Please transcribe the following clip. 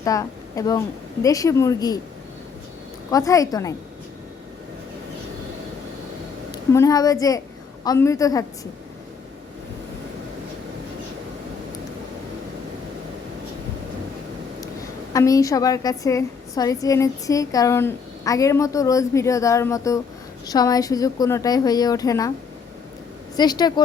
এবং দেশি মুরগি কথাই তো নাই, মনে হবে যে অমৃত খাচ্ছি। আমি সবার কাছে সরি চেয়ে নিচ্ছি, কারণ আগের মতো রোজ ভিডিও দেওয়ার মতো সময় সুযোগ কোনোটাই হয়ে ওঠে না। চেষ্টা।